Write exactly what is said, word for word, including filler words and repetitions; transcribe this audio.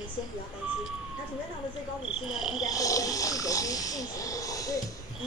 先不要担心。那土团党的最高理事呢，依然会跟信托军进行讨论。